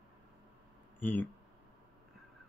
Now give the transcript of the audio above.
И.